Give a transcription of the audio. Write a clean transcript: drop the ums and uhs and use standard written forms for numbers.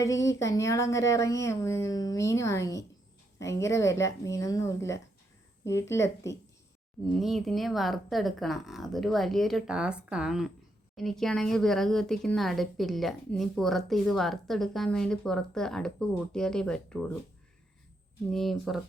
കഴുകി കന്യാകുളങ്ങര ഇറങ്ങി മീൻ വാങ്ങി. ഭയങ്കര വില, മീനൊന്നുമില്ല. വീട്ടിലെത്തി. ഇനി ഇതിനെ വറുത്തെടുക്കണം. അതൊരു വലിയൊരു ടാസ്ക്കാണ്. എനിക്കാണെങ്കിൽ വിറക് കത്തിക്കുന്ന അടുപ്പില്ല. ഇനി പുറത്ത് ഇത് വറുത്തെടുക്കാൻ വേണ്ടി പുറത്ത് അടുപ്പ് കൂട്ടിയാലേ പറ്റുള്ളൂ. ഇനി പുറത്ത്.